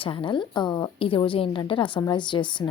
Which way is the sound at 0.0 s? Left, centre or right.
Centre.